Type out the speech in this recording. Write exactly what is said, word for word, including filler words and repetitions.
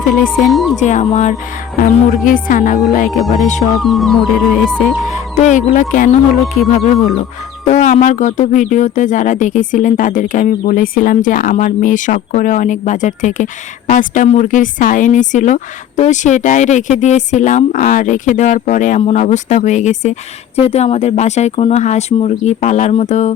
ফেলেছেন যে আমার মুরগির ছানাগুলো একেবারে সব মরে রয়েছে। তো এগুলো কেন হলো, কিভাবে হলো? তো আমার গত ভিডিওতে যারা দেখেছিলেন তাদেরকে আমি বলেছিলাম যে আমার মেয়ে শখ করে অনেক বাজার থেকে পাঁচটা মুরগির ছা এনেছিল, তো সেটাই রেখে দিয়েছিলাম। আর রেখে দেওয়ার পরে এমন অবস্থা হয়ে গেছে, যেহেতু আমাদের বাসায় কোনো হাঁস মুরগি পালার মতো।